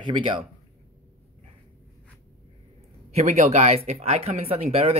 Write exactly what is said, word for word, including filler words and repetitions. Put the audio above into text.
Here we go. Here we go, guys. If I come in something better than